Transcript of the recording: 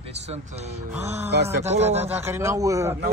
Deci sunt case acolo. Da, care n-au.